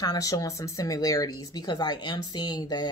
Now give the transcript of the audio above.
Kind of showing some similarities, because I am seeing that.